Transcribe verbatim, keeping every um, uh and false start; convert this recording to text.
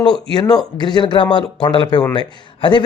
ఎన్నో గిరిజన గ్రామాలు కొండలపై ఉన్నాయి. అదే.